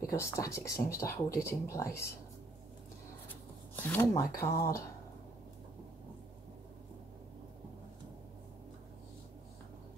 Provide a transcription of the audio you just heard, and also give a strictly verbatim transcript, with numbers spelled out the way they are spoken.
because static seems to hold it in place. And then my card.